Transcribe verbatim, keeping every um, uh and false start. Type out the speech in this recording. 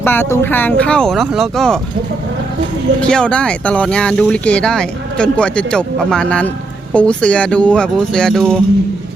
บาร์ตรงทางเข้าเนาะแล้วก็ เที่ยวได้ตลอดงานดูลิเกได้ จนกว่าจะจบประมาณนั้น ปูเสือดูค่ะปูเสือดู